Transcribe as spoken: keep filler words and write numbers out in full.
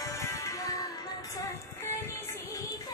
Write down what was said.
Rama చక్కని సీత.